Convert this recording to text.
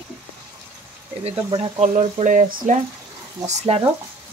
ଏବେ ତ ବଢ଼ିଆ କଲର୍ ପଳେଇ ଆସିଲା ମସଲାର।